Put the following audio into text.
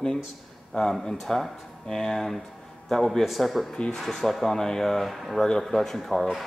Openings intact, and that will be a separate piece, just like on a regular production car.